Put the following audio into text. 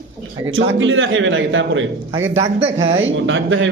আগে চোখ গিলে দেখাইবেন আগে, তারপরে। আগে ডাক দেখাই। ও, ডাক দেখাইবেন।